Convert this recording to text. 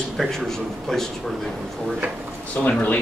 Some pictures of places where they've been foraging. So in relation.